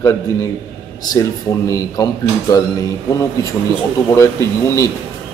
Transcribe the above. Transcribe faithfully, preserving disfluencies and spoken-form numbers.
দিনে সেলফোন নেই, কম্পিউটার নেই, কোনো কিছু নেই, অত বড় একটা ইউনিট।